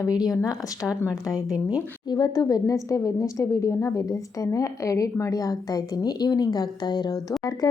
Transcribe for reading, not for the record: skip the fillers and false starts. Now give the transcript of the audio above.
ವಿಡಿಯೋನ ಸ್ಟಾರ್ಟ್ ಮಾಡ್ತಾ ಇದ್ದೀನಿ. ಇವತ್ತು ವೆಡ್ನೆಸ್ಡೇ. ವೆಡ್ನೆಸ್ಡೇ ವಿಡಿಯೋನ ವೆಡ್ನೆಸ್ಡೇನೇ ಎಡಿಟ್ ಮಾಡಿ ಹಾಕ್ತಾ ಇದ್ದೀನಿ. ಈವ್ನಿಂಗ್ ಆಗ್ತಾ ಇರೋದು. ತರಕಾರಿ.